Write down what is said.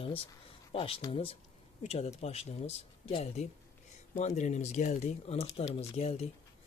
Başlığımız 3 adet başlığımız geldi. Mandrenimiz geldi. Anahtarımız geldi.